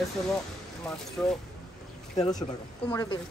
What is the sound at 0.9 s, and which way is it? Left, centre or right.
Speech, centre.